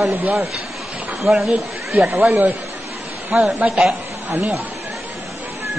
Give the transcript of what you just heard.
เรียบร้อย เงินอันนี้เกียรติเอาไว้เลย ไม่แตะอันนี้